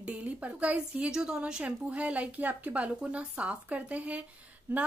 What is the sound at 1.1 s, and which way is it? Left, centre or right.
A woman's voice, centre.